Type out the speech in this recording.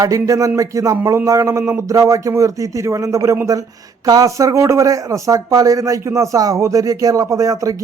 നാടിന്റെ നന്മയ്ക്ക് നമ്മളൊന്നാകണമെന്ന മുദ്രാവാക്യമുയർത്തി തിരുവനന്തപുരം മുതൽ കാസർഗോഡ് വരെ റസാഖ് പാലേരി നയിക്കുന്ന സാഹോദര്യ കേരള പദയാത്രയ്ക്ക്.